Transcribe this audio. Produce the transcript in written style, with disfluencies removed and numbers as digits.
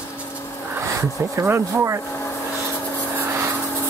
Make a run for it.